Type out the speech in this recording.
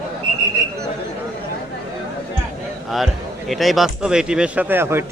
আর এটাই বাস্তব, এই টিমের সাথে ওই।